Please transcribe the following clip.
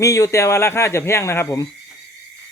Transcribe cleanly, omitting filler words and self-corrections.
มีอยู่แต่ว่าราคาจะแพงนะครับผม